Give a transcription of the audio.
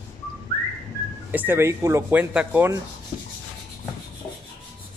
Este vehículo cuenta con